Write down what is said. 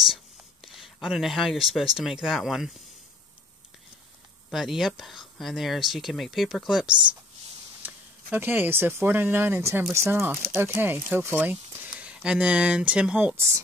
I don't know how you're supposed to make that one. But yep, and there's, you can make paper clips. Okay, so $4.99 and 10% off. Okay, hopefully. And then Tim Holtz.